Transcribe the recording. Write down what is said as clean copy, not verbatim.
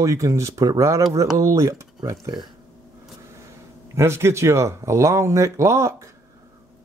You can just put it right over that little lip right there. Let's get you a long neck lock.